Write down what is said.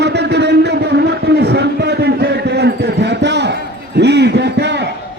మొదటి రెండు బహుమతులు సంపాదించేటువంటి జత ఈ జత.